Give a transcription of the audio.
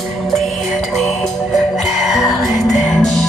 Té jedné reality.